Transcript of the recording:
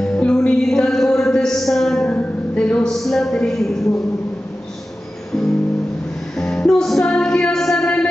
Lunita cortesana de los ladridos, nostalgias.